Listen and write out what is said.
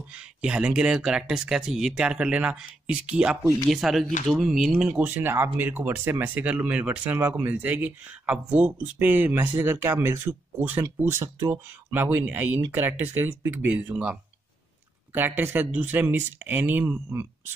ये Helen Keller character sketch है, ये तैयार कर लेना। इसकी आपको ये सारे की जो भी main main question है आप मेरे को व्हाट्सएप मैसेज कर लो, मेरे व्हाट्सएप नंबर आपको मिल जाएगी। आप वो उस पर मैसेज करके आप मेरे से क्वेश्चन पूछ सकते हो, मैं आपको इन करेक्टर स्केच की पिक भेज दूंगा। करेक्टर स्केच दूसरे मिस एनी।